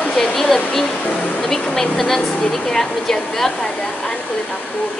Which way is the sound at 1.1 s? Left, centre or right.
Left.